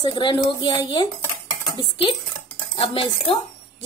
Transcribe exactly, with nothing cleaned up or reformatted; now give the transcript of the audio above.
से ग्राइंड हो गया ये बिस्किट। अब मैं इसको।